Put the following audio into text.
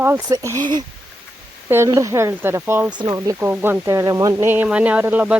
Falls ಎಲ್ಲರೂ ಹೇಳ್ತಾರೆ, falls ನೋಡ್ಲಿಕ್ಕೆ ಹೋಗು ಅಂತ ಹೇಳಿ. ಮೊನ್ನೆ ಮನೆಯವರೆಲ್ಲ.